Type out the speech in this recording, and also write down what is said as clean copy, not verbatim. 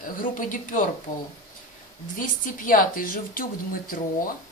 Групи Deep Purple. 205-й Жовтюк Дмитро.